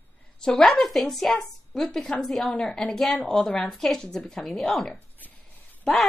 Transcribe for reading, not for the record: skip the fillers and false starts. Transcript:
So Rabbi thinks, yes, Ruth becomes the owner. And again, all the ramifications of becoming the owner. But